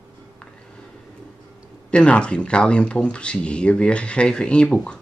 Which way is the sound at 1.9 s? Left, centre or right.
Centre.